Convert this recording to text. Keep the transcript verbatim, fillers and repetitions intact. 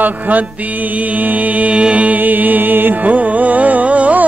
खदी हो।